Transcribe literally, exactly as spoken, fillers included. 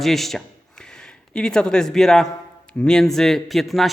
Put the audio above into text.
Ivica tutaj zbiera między piętnaście.